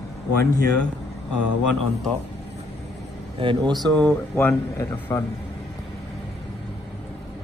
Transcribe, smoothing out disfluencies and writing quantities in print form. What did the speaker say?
One here, one on top, and also one at the front.